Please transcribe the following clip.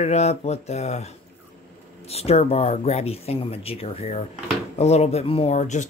It up with the stir bar grabby thingamajigger here a little bit more just